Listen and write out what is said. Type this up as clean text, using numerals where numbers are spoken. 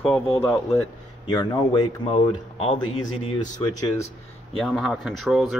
12-volt outlet, your no wake mode, all the easy to use switches, Yamaha controls are